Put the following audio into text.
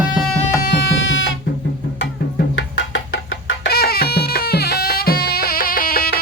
(no speech)